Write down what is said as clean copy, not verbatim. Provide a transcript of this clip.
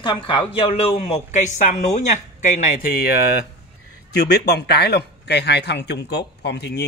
Tham khảo giao lưu một cây sam núi nha. Cây này thì chưa biết bông trái luôn. Cây hai thân chung cốt, form thiên nhiên.